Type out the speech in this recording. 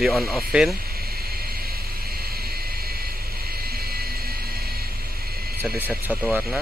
Di on offin, bisa di set satu warna.